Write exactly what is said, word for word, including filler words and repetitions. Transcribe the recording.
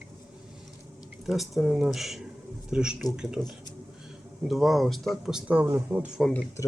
Тестери наші. Три штуки тут. Два ось так поставлю. От фонда.